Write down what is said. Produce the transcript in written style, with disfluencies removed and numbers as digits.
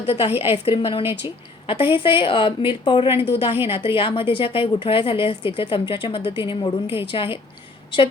पद्धत आहे आईस्क्रीम बनवण्याची. आता हे जे मिल्क पावडर आणि दूध आहे ना, तर यामध्ये ज्या काही गुठळ्या झाल्या असतील त्या चमच्याच्या मदतीने मोडून घ्यायच्या आहेत.